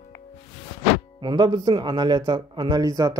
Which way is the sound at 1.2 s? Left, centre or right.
Centre.